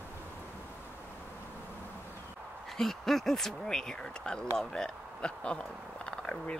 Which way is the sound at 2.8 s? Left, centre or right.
Centre.